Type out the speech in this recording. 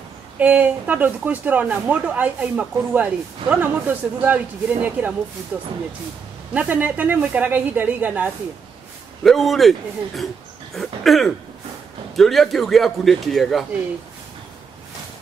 Ĩĩ, tondũ thikũ ici tũrona mũndũ aima kũrua rĩ, tũrona mũndũ ũcio thutha wa wiki 2 nĩekĩra mũbuto, senior chief. Na tene tene mũikaraga ihinda rĩigana atĩa? Rĩu rĩ, kĩũria kĩu gĩaku nĩ kĩega.